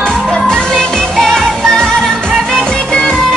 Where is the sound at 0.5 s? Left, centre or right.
Centre.